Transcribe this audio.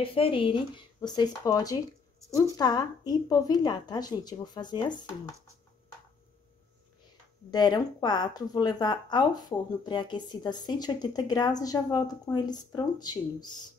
Preferirem, vocês podem untar e polvilhar, tá, gente? Eu vou fazer assim, ó. Deram 4, vou levar ao forno pré-aquecido a 180 graus e já volto com eles prontinhos.